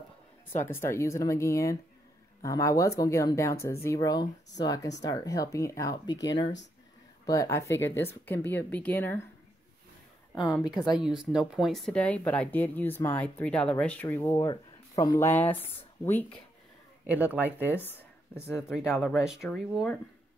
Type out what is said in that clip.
So I can start using them again. I was going to get them down to 0 so I can start helping out beginners. But I figured this can be a beginner because I used no points today. But I did use my $3 register reward from last week. It looked like this. This is a $3 register reward.